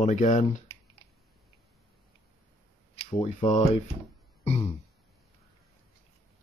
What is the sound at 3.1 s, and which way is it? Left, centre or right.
Speech, left.